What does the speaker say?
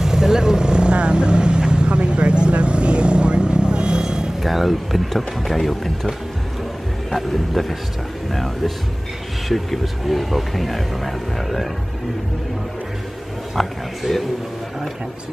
The little hummingbirds love the orange plants. Gallo Pinto, or Gallo Pinto, at Linda Vista. Now this should give us a view of the volcano from around about there. I can't see it. I can't see.